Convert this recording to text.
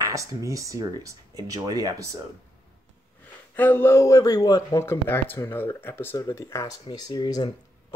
Ask Me series. Enjoy the episode. Hello everyone, welcome back to another episode of the Ask Me series, and